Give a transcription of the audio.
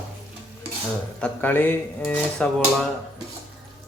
തക്കാളി, സവോള.